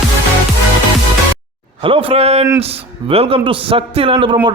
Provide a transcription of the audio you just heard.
Hello friends, welcome to Sakthi Land.